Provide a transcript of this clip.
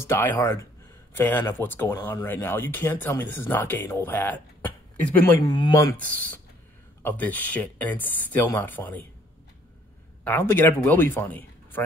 Diehard fan of what's going on right now. You can't tell me this is not getting old hat. It's been like months of this shit, and it's still not funny. I don't think it ever will be funny.